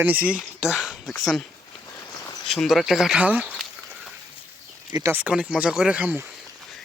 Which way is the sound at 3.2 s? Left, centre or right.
Centre.